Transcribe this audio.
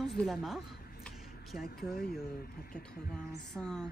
De la Mare, qui accueille près de 85